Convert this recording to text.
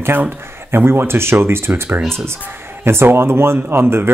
Account, and we want to show these two experiences. And so on the